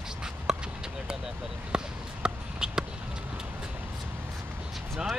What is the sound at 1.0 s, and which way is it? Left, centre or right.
Vehicle, centre.